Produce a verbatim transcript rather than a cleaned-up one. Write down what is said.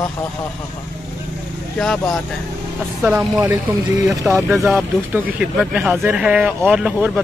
हा हा हा हा, क्या बात है। अस्सलामुअलैकुम जी, आफ्ताब रज़ा आप दोस्तों की खिदमत में हाज़िर है और लाहौर।